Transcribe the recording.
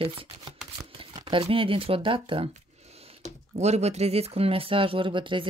Dar vine dintr-o dată. Ori vă treziți cu un mesaj, ori vă treziți.